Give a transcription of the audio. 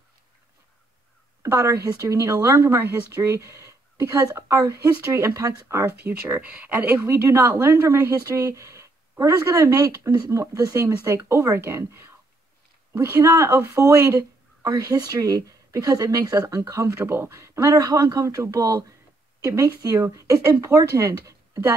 About our history. We need to learn from our history because our history impacts our future. And if we do not learn from our history, we're just going to make the same mistake over again. We cannot avoid our history because it makes us uncomfortable. No matter how uncomfortable it makes you, it's important that